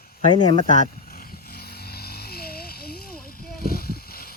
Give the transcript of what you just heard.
ไผเนี่ยมาตัด ไอ้นิ้วไอ้เก่ง